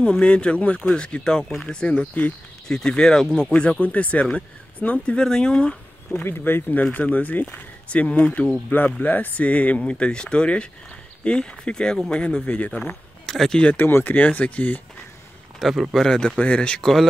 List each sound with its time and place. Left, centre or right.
0.1 s speech: left
3.8 s speech: left
6.2 s speech: left
6.7 s speech: left; by 12.4 s centre
12.4 s speech: left
13.3 s speech: centre
13.7 s speech: left
14.1 s speech: left
15.9 s speech: centre
16.3 s speech: left
16.8 s speech: centre